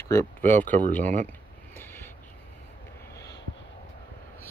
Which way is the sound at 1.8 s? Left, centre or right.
Centre.